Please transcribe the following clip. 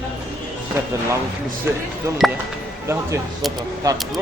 স্টাফের লাউঞ্জ নিচ্ছে, চলো যায়। এটা হচ্ছে থার্ড ফ্লোর।